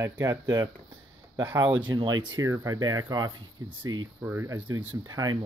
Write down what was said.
I've got the halogen lights here. If I back off, you can see I was doing some time